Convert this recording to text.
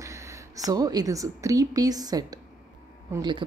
So இது 3 piece set. உங்களுக்கு.